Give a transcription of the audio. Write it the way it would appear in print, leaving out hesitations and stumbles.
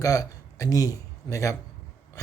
ก็อันนี้นะครับ